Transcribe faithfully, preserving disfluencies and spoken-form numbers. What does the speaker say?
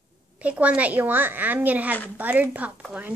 Pick one that you want. I'm gonna have the buttered popcorn.